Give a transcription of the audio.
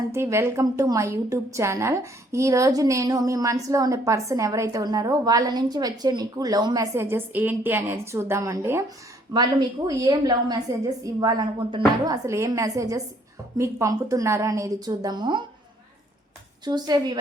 Welcome to my YouTube channel. ఈరోజు నేను మీ మనసులో ఉన్న పర్సన్ ఎవరైతే ఉన్నారో వాళ్ళ నుంచి వచ్చే మీకు లవ్ మెసేజెస్ ఏంటి అనేది చూద్దామండి. వాళ్ళు మీకు ఏం లవ్ మెసేజెస్ ఇవ్వాలనుకుంటున్నారు, అసలు ఏం మెసేజెస్ మీకు పంపుతున్నారు అనేది చూద్దాము. చూసే.